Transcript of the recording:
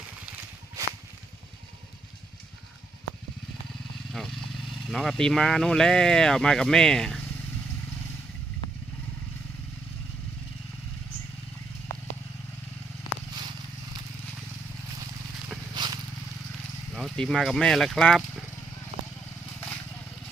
เอา น้องอาตีมาโน่นแล้วมากับแม่ น้องตีมากับแม่แล้วครับ